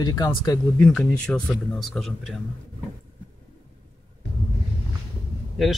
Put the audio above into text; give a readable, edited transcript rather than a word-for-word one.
Американская глубинка, ничего особенного, скажем прямо. Я